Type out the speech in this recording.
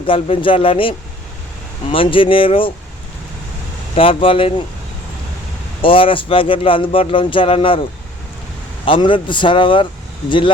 కల్పించాలని, మంచినీరు, tarpaulin, ORS ప్యాకెట్లు అందుబాటులో ఉంచాలన్నారు. అమృత్ సరోవర్ జిల్లా.